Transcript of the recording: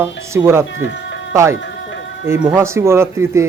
শিবরাত্রি। তাই এই মহাশিবরাত্রিতে।